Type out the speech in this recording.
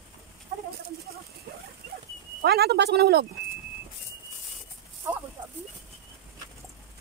Kuan, antong baso nga nahulog.